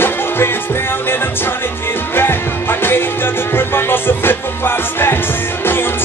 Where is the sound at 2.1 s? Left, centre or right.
Left.